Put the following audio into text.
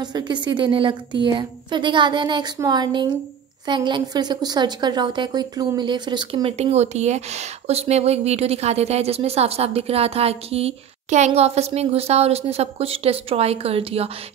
और फिर किसी देने लगती है। फिर दिखाते हैं नेक्स्ट मॉर्निंग फेंगलैंग फिर से कुछ सर्च कर रहा होता है, कोई क्लू मिले। फिर उसकी मीटिंग होती है, उसमें वो एक वीडियो दिखा देता है जिसमें साफ साफ दिख रहा था कि कैंग ऑफिस में घुसा और उसने सब कुछ डिस्ट्रॉय कर दिया।